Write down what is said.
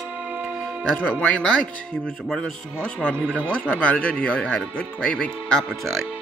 That's what Wayne liked. He was one of those horse farm. He was a horse farm manager, and he had a good craving appetite.